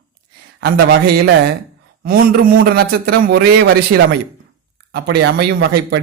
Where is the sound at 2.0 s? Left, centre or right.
Right.